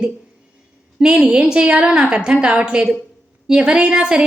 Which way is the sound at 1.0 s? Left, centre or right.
Centre.